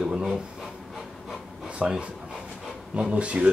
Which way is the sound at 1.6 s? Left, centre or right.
Centre.